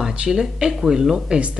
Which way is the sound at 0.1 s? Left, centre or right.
Centre.